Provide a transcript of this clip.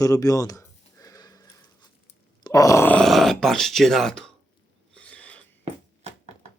Robione. O, patrzcie na to.